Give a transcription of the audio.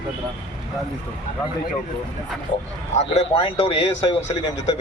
ಗಾಂಧಿ ಚೌಕ್. ಆ ಕಡೆ ಪಾಯಿಂಟ್ ಅವ್ರು ASI ಒಂದ್ಸಲಿ ನಿಮ್ಮ ಜೊತೆ.